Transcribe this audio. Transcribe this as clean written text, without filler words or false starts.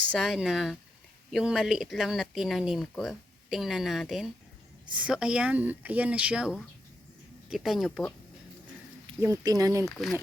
Sana yung maliit lang na tinanim ko. Tingnan natin. So, ayan. Ayan na siya, oh. Kita nyo po. Yung tinanim ko na.